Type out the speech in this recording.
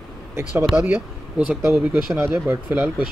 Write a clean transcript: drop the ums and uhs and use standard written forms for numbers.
Extra बता दिया, हो सकता है वो भी क्वेश्चन आ जाए, बट फिलहाल क्वेश्चन।